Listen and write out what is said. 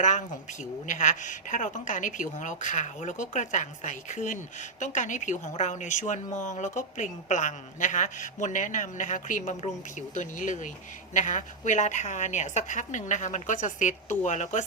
ร่างของผิวนะคะ ถ้าเราต้องการให้ผิวของเราขาวแล้วก็กระจ่างใสขึ้น ต้องการให้ผิวของเราเนี่ยชวนมองแล้วก็เปล่งปลั่งนะคะมนแนะนำนะคะ ครีมบำรุงผิวตัวนี้เลยนะคะ เวลาทาเนี่ยสักพักหนึ่งนะคะ มันก็จะเซ็ตตัวแล้วก็